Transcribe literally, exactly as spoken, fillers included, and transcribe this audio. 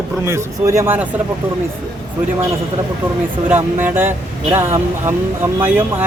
സൂര്യമാനസത്തിലെ പൊട്ടൂർമീസ്, സൂര്യമാനസത്തിലെ പൊട്ടൂർമീസ് ഒരു അമ്മയുടെ ഒരു അം- അം- അമ്മയും.